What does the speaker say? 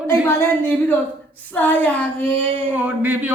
အိမ်မှာလည်းနေပြီးတော့စားရတယ် အော်နေပြီး။